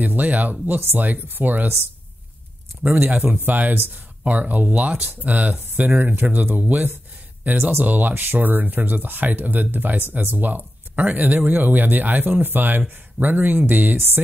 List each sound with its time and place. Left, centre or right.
0.0 s speech: right
2.8 s speech: right
13.9 s a sound: right